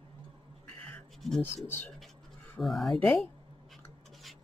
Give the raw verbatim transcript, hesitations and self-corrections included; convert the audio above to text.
This is Friday.